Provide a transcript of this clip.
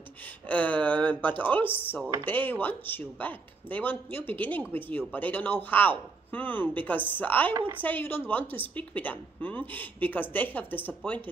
But also they want you back. They want new beginning with you, but they don't know how. Because I would say you don't want to speak with them, because they have disappointed.